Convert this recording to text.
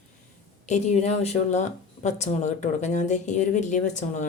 എരിവിന് ആവശ്യമുള്ള പച്ചമുളക് ഇട്ട് കൊടുക്കാം. ഞാൻ ഈ ഒരു വലിയ പച്ചമുളകാണ്.